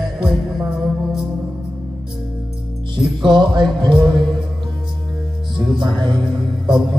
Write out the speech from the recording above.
Quên mau, chỉ có anh thôi giữ mãi bóng.